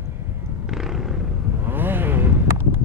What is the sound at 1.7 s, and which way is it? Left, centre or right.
Vehicle, right.